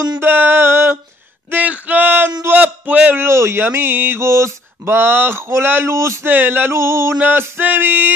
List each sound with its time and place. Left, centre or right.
0.2 s music: right
1.5 s a man's voice: right
3.2 s speech: right
3.6 s music: right
4.2 s a sound: right
4.8 s music: right
5.9 s a sound: right
6.2 s music: right
6.8 s speech: right
7.2 s speech: right